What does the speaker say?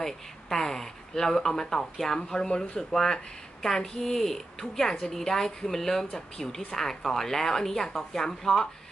แต่เราเอามาตอกย้ำเพราะเรารู้สึกว่าการที่ทุกอย่างจะดีได้คือมันเริ่มจากผิวที่สะอาดก่อนแล้ว อันนี้อยากตอกย้ำเพราะ